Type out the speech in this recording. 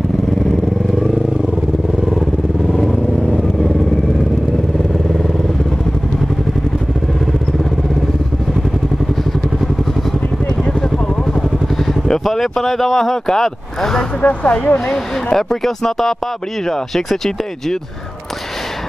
Entendi o que você falou, mano. Eu falei pra nós dar uma arrancada. Mas aí você já saiu, nem vi, né? É porque o sinal tava pra abrir já. Achei que você tinha entendido.